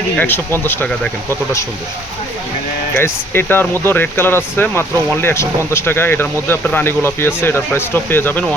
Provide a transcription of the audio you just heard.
150 টাকা। দেখেন কতটা সুন্দর গাইস, এটার মধ্যে রেড কালার আছে, মাত্র অনলি 150 টাকা। এটার মধ্যে আপনার রানী গোলাপি আছে, এটার প্রাইসটা পেয়ে যাবেন।